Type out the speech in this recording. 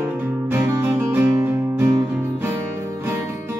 (no speech)